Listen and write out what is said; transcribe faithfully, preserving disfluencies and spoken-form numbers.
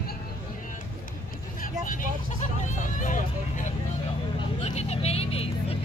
You have to watch the stop sign. Look at the babies.